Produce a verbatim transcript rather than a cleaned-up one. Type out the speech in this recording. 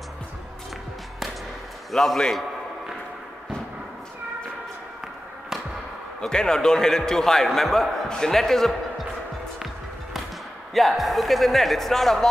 Lovely. Okay, now don't hit it too high. Remember, the net is a... Yeah, look at the net. It's not a